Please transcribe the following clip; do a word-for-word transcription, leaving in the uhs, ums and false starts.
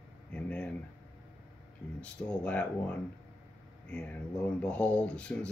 And then you install that one, and lo and behold, as soon as